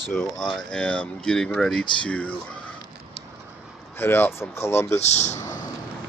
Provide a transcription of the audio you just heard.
So I am getting ready to head out from Columbus.